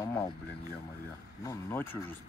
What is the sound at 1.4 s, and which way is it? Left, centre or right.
Speech, centre.